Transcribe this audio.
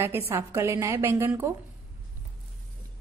के साफ कर लेना है बैंगन को।